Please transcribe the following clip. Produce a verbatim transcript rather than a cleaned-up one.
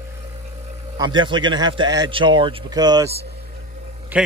I'm definitely gonna have to add charge because